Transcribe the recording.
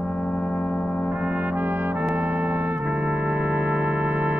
(no speech)